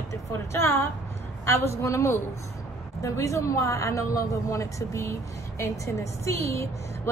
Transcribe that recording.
For the job, I was going to move. The reason why I no longer wanted to be in Tennessee.